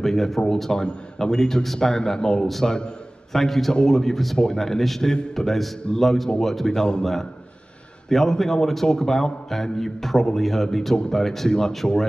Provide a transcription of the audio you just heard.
Be there for all time, and we need to expand that model. So thank you to all of you for supporting that initiative, but there's loads more work to be done on that. The other thing I want to talk about, and you probably heard me talk about it too much already,